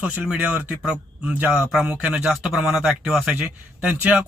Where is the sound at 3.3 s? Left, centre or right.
Centre.